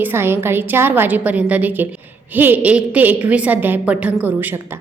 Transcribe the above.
सायंकाळी 4 वाजेपर्यंत देखील हे 1 ते 21 अध्याय पठण करू शकता.